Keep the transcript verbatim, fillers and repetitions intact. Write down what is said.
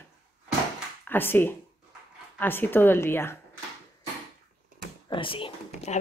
Así, así todo el día. Así.